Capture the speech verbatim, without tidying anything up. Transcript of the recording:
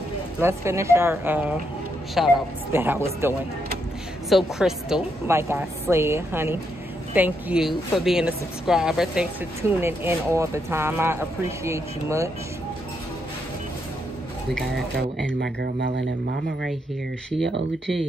Let's finish our uh, shout outs that I was doing. So Crystal, like I said, honey, thank you for being a subscriber. Thanks for tuning in all the time. I appreciate you much. We gotta throw in my girl Melanin Mama right here. She a O G.